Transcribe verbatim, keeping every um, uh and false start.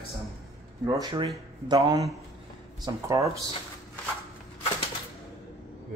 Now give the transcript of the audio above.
Some grocery down, some carbs.